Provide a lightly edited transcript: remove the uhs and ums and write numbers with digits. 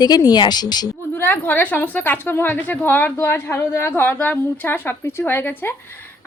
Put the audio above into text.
থেকে নিয়ে আসি। বন্ধুরা, ঘরের সমস্ত কাজকর্ম হয়ে গেছে, ঘর দোয়া, ঝাড়ু দেওয়া, ঘর দোয়া মুছা সব কিছু হয়ে গেছে।